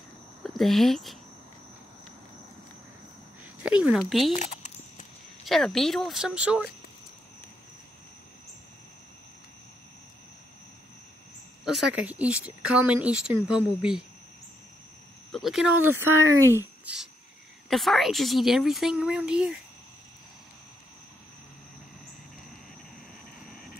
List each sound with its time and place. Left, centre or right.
0.4 s speech: centre
3.6 s a woman's voice: centre
4.3 s a sound: left
5.4 s a woman's voice: centre
11.6 s a woman's voice: centre
15.3 s a woman's voice: centre